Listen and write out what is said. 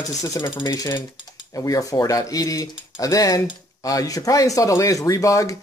To system information, and we are 4.80. And then you should probably install the latest Rebug.